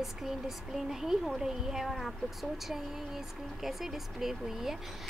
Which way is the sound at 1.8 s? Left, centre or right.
Centre.